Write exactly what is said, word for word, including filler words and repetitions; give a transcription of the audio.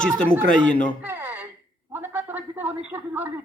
чистимо Україну. Дітей. У мене п'ятеро дітей, вони ще з інвалідністю.